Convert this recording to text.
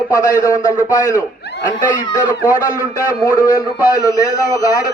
1500 రూపాయలు. అంటే ఇద్దరు కోడళ్ళుంటే 3000 రూపాయలు, లేదా ఒక ఆడ.